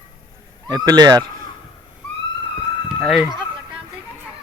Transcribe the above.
Player এই।